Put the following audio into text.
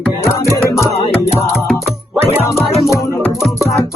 গ্রামের মাইয়া, ওই আমার মন।